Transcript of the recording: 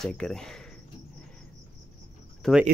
Check करें। तो भाई।